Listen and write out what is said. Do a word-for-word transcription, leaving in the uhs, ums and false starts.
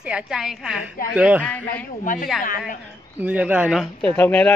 เสียใจค่ะ เจอ ได้ไหม อยู่มา ไม่อยากได้ค่ะ ไม่อยากได้เนาะแต่ทำไงได้